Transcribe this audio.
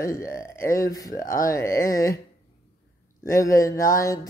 FIA Level 9.